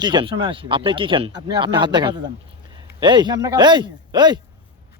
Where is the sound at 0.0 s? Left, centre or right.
Centre.